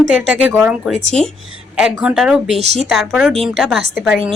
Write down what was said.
তেলটাকে গরম করেছি 1 ঘন্টারও বেশি, তারপরেও ডিমটা ভাজতে পারিনি।